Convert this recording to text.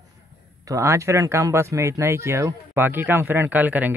तो आज फ्रेंड काम बस मैं इतना ही किया हूँ, बाकी काम फ्रेंड कल करेंगे।